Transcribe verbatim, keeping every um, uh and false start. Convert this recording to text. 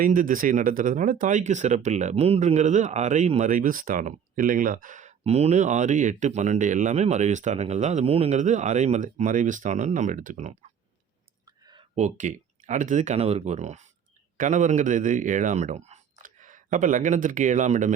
திசை நடத்துறதுனால தாய்க்கு சிறப்பு இல்லை. மூன்றுங்கிறது அரை மறைவு ஸ்தானம் இல்லைங்களா? மூணு, ஆறு, எட்டு, பன்னெண்டு எல்லாமே மறைவு ஸ்தானங்கள் தான். அது மூணுங்கிறது அரை மறை மறைவு ஸ்தானம்னு நம்ம எடுத்துக்கணும். ஓகே, அடுத்தது கணவருக்கு வருவோம். கணவருங்கிறது எது? ஏழாம் இடம். அப்போ லக்னத்திற்கு ஏழாம் இடம்.